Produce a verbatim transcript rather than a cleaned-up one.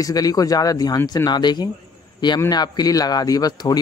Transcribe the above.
इस गली को ज़्यादा ध्यान से ना देखें, ये हमने आपके लिए लगा दी बस थोड़ी।